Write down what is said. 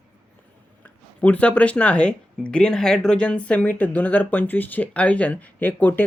पुढचा प्रश्न आहे, green hydrogen summit 2025चे आयोजन हे कोठे?